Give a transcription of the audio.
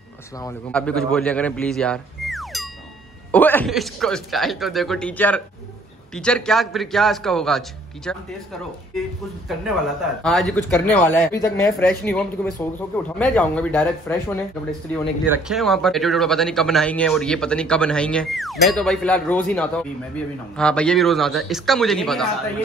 अस्सलाम वालेकुम। आप भी कुछ बोल लिया करें प्लीज़ यार। ओए इसको स्टाइल तो देखो। टीचर, टीचर क्या फिर क्या इसका होगा आज? टीचर तेज करो, ये कुछ करने वाला था। हाँ जी कुछ करने वाला है। अभी तक मैं फ्रेश नहीं हुआ, तो मैं सो सो के उठा। मैं जाऊंगा अभी डायरेक्ट फ्रेश होने, कपड़े इस्त्री होने के लिए रखे हैं वहाँ पर। बेटे पता नहीं कब नहाएंगे और ये पता नहीं कब नहाएंगे। मैं तो भाई फिलहाल रोज ही नहाता हूँ। मैं भी अभी नहाऊंगा। हाँ भैया भी रोज नहाता है, इसका मुझे नहीं पता।